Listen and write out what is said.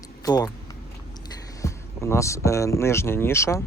То у нас нижня ніша.